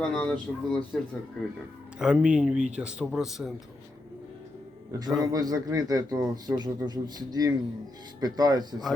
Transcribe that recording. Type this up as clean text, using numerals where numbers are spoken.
Надо, чтобы было сердце открыто. Аминь, Витя, 100%. Якщо воно буде закрите, то все, що то, що сидим, спитається.